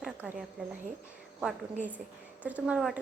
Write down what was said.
प्रकारे आपल्याला हे वाटून घ्यायचे. तर तुम्हाला वाटत